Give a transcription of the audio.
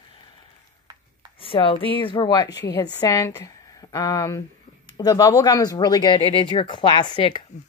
So these were what she had sent. The bubble gum is really good. It is your classic